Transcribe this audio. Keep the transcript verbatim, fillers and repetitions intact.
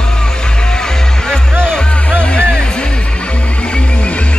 Terus, terus, terus.